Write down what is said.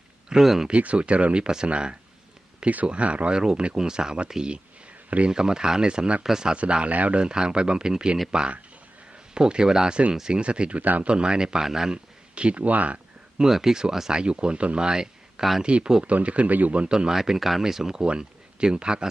เรื่องภิกษุเจริญวิปัสสนา ภิกษุ500รูปในกรุงสาวัตถี เรียนกรรมฐานในสำนักพระศาสดาแล้วเดินทางไปบำเพ็ญเพียรในป่า พวกเทวดาซึ่งสิงสถิตอยู่ตามต้นไม้ในป่านั้นคิดว่าเมื่อภิกษุอาศัยอยู่โคนต้นไม้การที่พวกตนจะขึ้นไปอยู่บนต้นไม้เป็นการไม่สมควรจึงพักอา